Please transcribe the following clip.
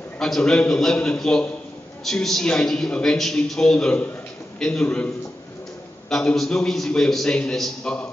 At around 11 o'clock, 2CID eventually told her in the room that there was no easy way of saying this, but a